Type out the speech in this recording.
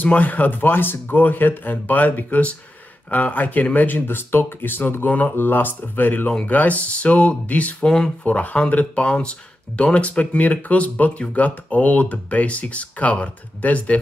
My advice, go ahead and buy it, because I can imagine the stock is not gonna last very long, guys. So this phone for £100, don't expect miracles, but you've got all the basics covered. That's